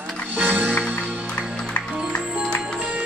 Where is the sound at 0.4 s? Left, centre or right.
Right.